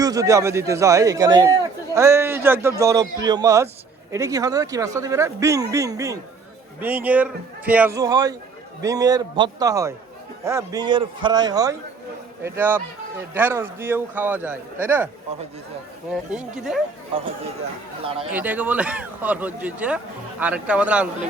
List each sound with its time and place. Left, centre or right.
0.0 s a man's voice: centre
16.3 s speech: centre
18.0 s a man's voice: centre
18.3 s speech: centre